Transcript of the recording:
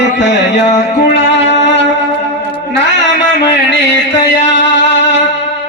तया कुळा, नाम म्हणे तया.